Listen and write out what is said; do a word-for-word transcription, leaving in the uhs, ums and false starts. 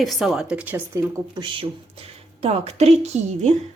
І в салатик частинку пущу. Так, три ківі.